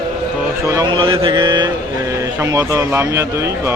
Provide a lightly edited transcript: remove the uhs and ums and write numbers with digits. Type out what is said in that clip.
তো শোলামুলাদি থেকে সম্ভবত লামিয়া 2 বা